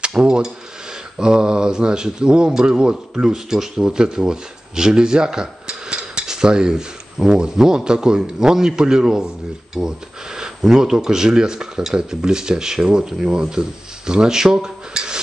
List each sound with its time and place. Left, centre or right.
0.0 s speech: centre